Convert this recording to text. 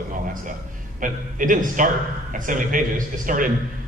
And all that stuff. But it didn't start at 70 pages. It started